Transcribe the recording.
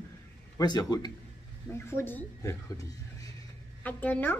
Where's your hood? My hoodie? Yeah, hoodie. I don't know.